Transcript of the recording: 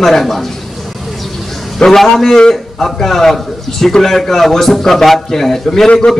मरा वहाँ में। तो वहाँ में आपका सेकुलर का वो सब का बात किया है, तो मेरे को।